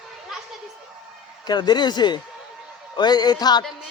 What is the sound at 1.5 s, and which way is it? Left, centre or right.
Speech, left.